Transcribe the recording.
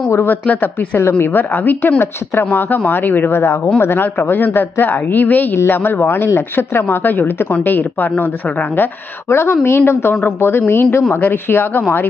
உருவத்தில் தப்பி செல்லும் இவர் அவிட்டம் நட்சத்திரமாக மாறிவிடுவதாகவும் அதனால் பிரபஞ்சத்தை அழிவே இல்லாமல் வானில் நட்சத்திரமாக ஜொலித்து கொண்டே இருப்பார்னு வந்து சொல்கிறாங்க. உலகம் மீண்டும் தோன்றும் போது மீண்டும் மகரிஷியாக மாறி.